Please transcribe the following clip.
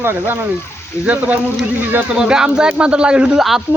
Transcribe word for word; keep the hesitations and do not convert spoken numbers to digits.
লাগে জানো নি? যতবার মুরগি দিছি যতবার গামছা একমাত্র লাগে শুধু আত্ম।